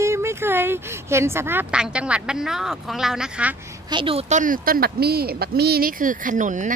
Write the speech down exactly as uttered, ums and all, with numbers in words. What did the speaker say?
ไม่เคยเห็นสภาพต่างจังหวัดบ้านนอกของเรานะคะ ให้ดูต้นต้นบักมี่ บักมี่นี่คือขนุน